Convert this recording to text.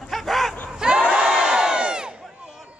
Hip hip! Hey!